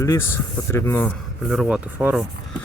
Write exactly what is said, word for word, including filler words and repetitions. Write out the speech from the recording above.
Ліс, потрібно полірувати фару.